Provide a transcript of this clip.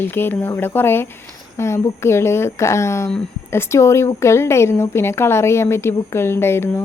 ഇവിടെ കുറേ ബുക്കുകൾ, സ്റ്റോറി ബുക്കുകളുണ്ടായിരുന്നു. പിന്നെ കളർ ചെയ്യാൻ പറ്റിയ ബുക്കുകളുണ്ടായിരുന്നു.